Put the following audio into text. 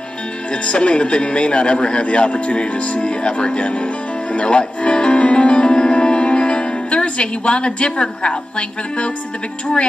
It's something that they may not ever have the opportunity to see ever again in their life. Thursday, he wowed a different crowd, playing for the folks at the Victoria.